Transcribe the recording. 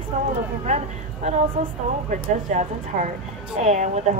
Stole a loaf of bread, but also stole Princess Jasmine's heart. And with the